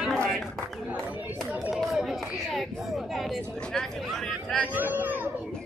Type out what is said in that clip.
Attack it, buddy, attack it.